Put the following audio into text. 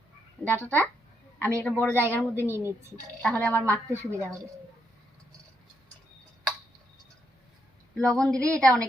ডাঁটাটা আমি একটা বড় জায়গার মধ্যে নিয়ে নিচ্ছি, তাহলে আমার মাখতে সুবিধা হবে। লবণ দিলে এটা অনেক।